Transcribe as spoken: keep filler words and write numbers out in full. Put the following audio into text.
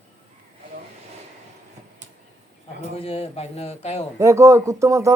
আপনাকে ওই যে বাইকনা কায়ন। এ কই কুত্তো মাছ।